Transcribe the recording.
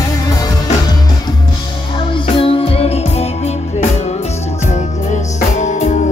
I was young, they gave me pills to take the sad.